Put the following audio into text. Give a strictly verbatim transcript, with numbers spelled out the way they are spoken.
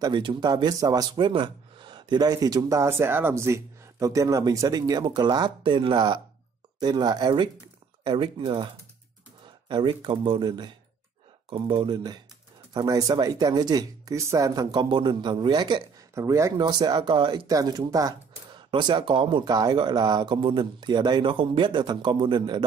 Tại vì chúng ta viết JavaScript mà. Thì đây thì chúng ta sẽ làm gì? Đầu tiên là mình sẽ định nghĩa một class tên là tên là Eric Eric uh, Eric component này, component này. Thằng này sẽ phải extend cái gì? Cái extend thằng component, thằng React ấy. Thằng React nó sẽ có extend cho chúng ta, nó sẽ có một cái gọi là component. Thì ở đây nó không biết được thằng component ở đâu.